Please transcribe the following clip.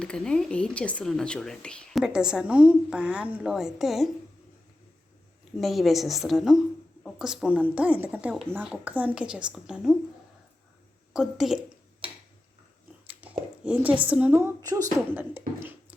అందుకనే ఏం చేస్తున్నానో చూడండి. పెట్టేశాను. ప్యాన్లో అయితే నెయ్యి వేసేస్తున్నాను ఒక స్పూన్ అంతా, ఎందుకంటే నాకు ఒక్కదానికే చేసుకుంటాను. కొద్దిగా ఏం చేస్తున్నానో చూస్తూ ఉండండి.